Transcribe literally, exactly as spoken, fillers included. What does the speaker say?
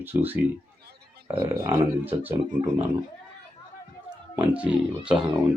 చూసి ఆనందించవచ్చు అనుకుంటున్నాను. మంచి ఉత్సాహంగా ఉంది.